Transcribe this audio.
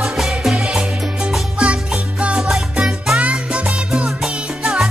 De Belén. Trico a trico voy cantando, mi burrito va.